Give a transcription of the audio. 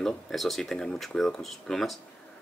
Eso sí, tengan mucho cuidado con sus plumas.